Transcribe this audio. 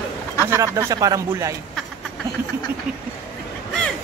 Masarap daw siya parang bulay.